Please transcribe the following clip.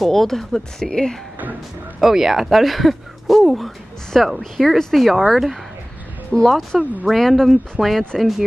Cold. Let's see. Oh yeah, that, woo. So here is the yard. Lots of random plants in here.